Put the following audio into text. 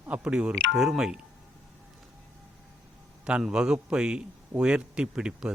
அப்படி ஒரு பெருமை. தன் வகுப்பை உயர்த்தி பிடிப்பது.